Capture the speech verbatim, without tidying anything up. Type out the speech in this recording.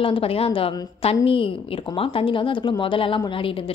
வந்து பார்த்திங்கன்னா அந்த தண்ணி இருக்குமா, தண்ணியில் வந்து அதுக்குள்ளே முதலெல்லாம் முன்னாடி இருந்து.